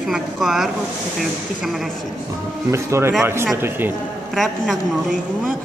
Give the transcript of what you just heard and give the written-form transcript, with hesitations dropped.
Σημαντικό έργο της εθελοντικής συμμετοχής. Μέχρι τώρα υπάρχει συμμετοχή. Πρέπει να γνωρίζουμε.